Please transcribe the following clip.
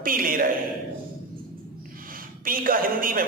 P ले रहे हैं। पी का हिंदी में।